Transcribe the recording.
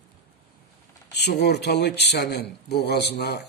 Sığortalı kisənin boğazına.